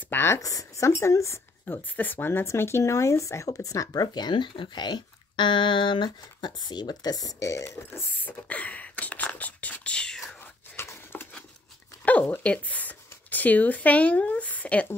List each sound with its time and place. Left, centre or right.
0.1 s speech: left
0.4 s speech: left
1.8 s speech: left
8.2 s speech: centre
10.8 s a sound: left
12.0 s speech: centre